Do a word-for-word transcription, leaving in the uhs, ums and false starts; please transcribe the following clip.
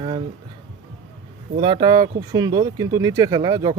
ওড়াটা খুব সুন্দর, কিন্তু নিচে খেলা যখন।